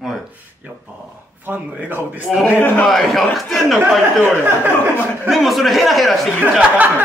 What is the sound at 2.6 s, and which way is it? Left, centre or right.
Speech, left.